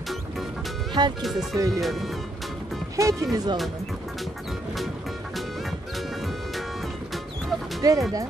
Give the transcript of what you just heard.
Herkese söylüyorum. Hepiniz alının. Dereden.